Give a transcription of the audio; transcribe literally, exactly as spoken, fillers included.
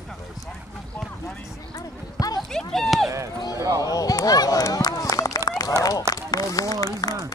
Браво! Браво! Това гол, нали знаеш?